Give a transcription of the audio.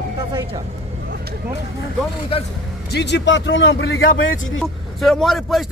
Uitați aici. Domnul, uitați, Gigi patronul, am îmbriligat băieții să-i omoare pe ăștia.